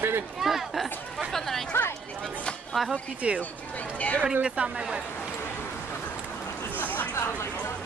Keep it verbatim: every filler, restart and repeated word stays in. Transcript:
More fun than I expected. Well, I hope you do. Putting this on my website.